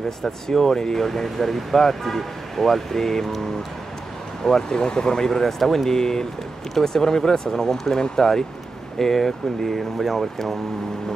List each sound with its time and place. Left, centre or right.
0.2 s speech: centre
4.5 s speech: left
5.4 s speech: centre